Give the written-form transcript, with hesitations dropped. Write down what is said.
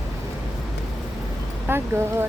Pagod.